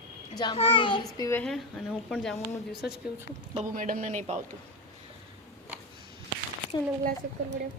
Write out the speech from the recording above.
જાંબુનું juice પીવે છે અને હું પણ જાંબુનું જ્યુસ જ પીઉં છું. બબુ મેડમને નહીં પાવતું. એનો ગ્લાસ ઉપર પડ્યો.